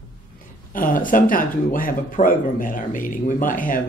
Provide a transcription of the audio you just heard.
Sometimes we will have a program at our meeting. We might have